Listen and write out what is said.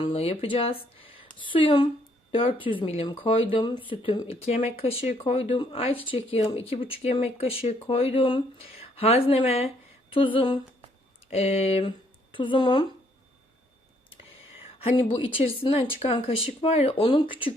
Yapacağız. Suyum 400 milim koydum. Sütüm 2 yemek kaşığı koydum. Ayçiçek yağım 2,5 yemek kaşığı koydum. Hazneme, tuzumu hani bu içerisinden çıkan kaşık var ya, onun küçük.